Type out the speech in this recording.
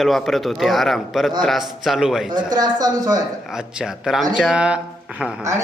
वापरत होते. हो. आराम, परत त्रास चालू व्हायचा. त्रास चालूच व्हायचा. अच्छा, तर आमच्या हां हां. आणि.